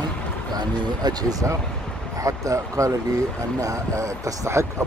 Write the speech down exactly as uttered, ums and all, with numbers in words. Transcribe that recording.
يعني أجهزة، حتى قال لي أنها تستحق.